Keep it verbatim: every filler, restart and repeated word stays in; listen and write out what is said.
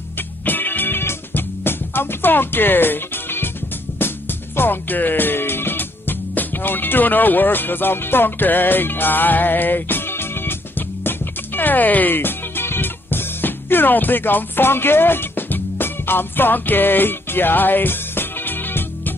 I'm funky. Funky. I don't do no work 'cause I'm funky. I... Hey! You don't think I'm funky? I'm funky, yeah.